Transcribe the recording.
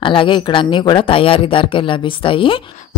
అలాగే ఇక్కడ అన్నీ కూడా తయారీ ధరకే లభిస్తాయి.